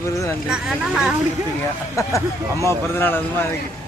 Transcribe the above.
நன்றி. அம்மா பிறந்த நாள் அதுமா.